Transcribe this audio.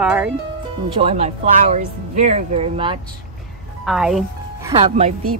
Enjoy my flowers very, very much. I have my bee.